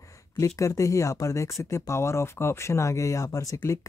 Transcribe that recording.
Click करते ही यहाँ पर देख सकते हैं पावर ऑफ का ऑप्शन आ गया। यहाँ पर से क्लिक।